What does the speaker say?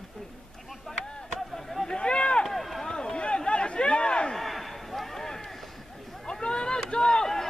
¡Hombro derecho!